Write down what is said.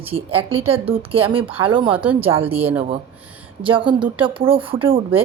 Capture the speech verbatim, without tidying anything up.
এক লিটার দুধকে আমি ভালো মতন জাল দিয়ে নেব। যখন দুধটা পুরো ফুটে উঠবে।